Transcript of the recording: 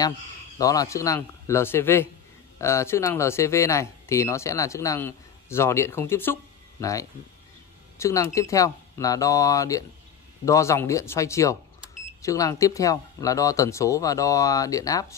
Đó là chức năng LCV. Chức năng LCV này thì nó sẽ là chức năng dò điện không tiếp xúc. Đấy. Chức năng tiếp theo là đo điện, đo dòng điện xoay chiều. Chức năng tiếp theo là đo tần số và đo điện áp.